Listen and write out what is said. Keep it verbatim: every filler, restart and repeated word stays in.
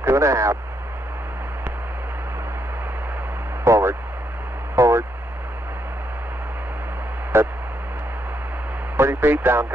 Two and a half. Forward. Forward. That's forty feet down.